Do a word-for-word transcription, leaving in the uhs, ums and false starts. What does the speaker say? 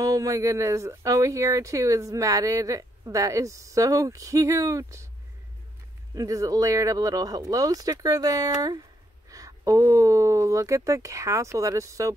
Oh my goodness. Over here too is matted. That is so cute. And just layered up a little hello sticker there. Oh, look at the castle. That is so